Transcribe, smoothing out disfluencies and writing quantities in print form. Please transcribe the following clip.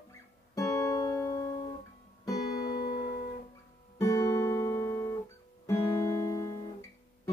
(no speech)